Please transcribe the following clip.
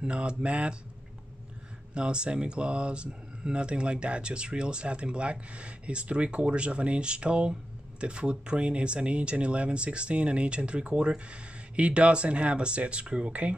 Not matte, not semigloss, nothing like that, just real satin black. It's 3/4 of an inch tall. The footprint is an inch and 11/16, an inch and 3/4. He doesn't have a set screw, okay?